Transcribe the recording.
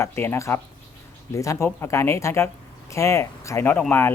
ตัดเตียนนะครับ หรือท่านพบอาการนี้ท่านก็แค่ไขน็อตออกมา